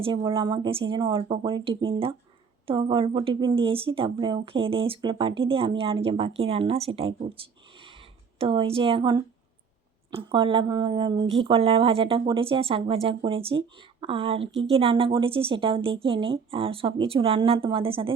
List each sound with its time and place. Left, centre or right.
0.0 s speech: centre